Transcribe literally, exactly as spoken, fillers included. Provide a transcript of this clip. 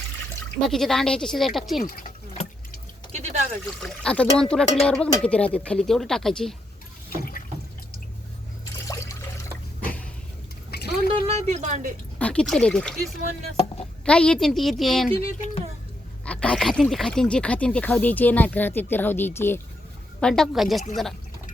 बाकीचे तर अंडे ह्याच्या शिजाय टाकशील. किती टाकायचे ते? आता दोन तुला ठेवल्यावर बघ ना किती राहतात खाली, तेवढे टाकायची. दोन दोन नाही ते भांडे. हा, किती केले ते? तीस म्हणण्यास. काय येते ते येते. तीन येतील ना. आ, काय खातीन ते खातीन, जे खातीन ते खाऊ द्यायचे, नाही राहते ते राहू द्यायचे. पण टाकू का जास्त जरा?